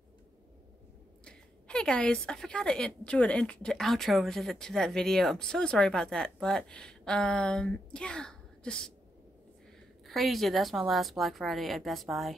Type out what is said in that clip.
Hey guys, I forgot to do an outro to that video. I'm so sorry about that, but yeah, just crazy. That's my last Black Friday at Best Buy.